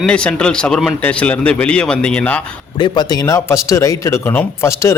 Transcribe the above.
Chennai central suburban ஸ்டேஷன்லேருந்து வெளியே வந்தீங்கன்னா அப்படியே பார்த்தீங்கன்னா ஃபஸ்ட்டு ரைட் எடுக்கணும். ஃபஸ்ட்டு.